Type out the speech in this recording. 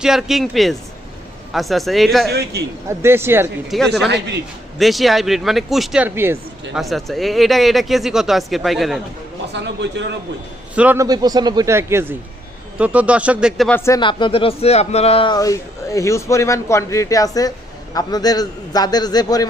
কুষ্টিয়ার king page. আচ্ছা আচ্ছা, এটা দেশি আর কি, ঠিক আছে, মানে দেশি হাইব্রিড, মানে কুষ্টিয়ার পেঁয়াজ। আচ্ছা আচ্ছা, এটা কেজি কত আজকে পাইকারি রেট? 95, 94। 94, 95 টাকা কেজি। তো তো দর্শক দেখতে পাচ্ছেন, আপনাদের হচ্ছে আপনারা ওই হিউজ পরিমাণ কোয়ান্টিটি আছে, আপনাদের যাদের যে পরিমাণ।